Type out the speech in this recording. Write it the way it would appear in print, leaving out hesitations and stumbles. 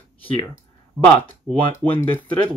here. But when the thread